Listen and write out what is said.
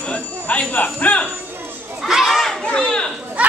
하이박. 하나! 하나!